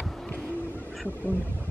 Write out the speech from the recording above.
Шипун.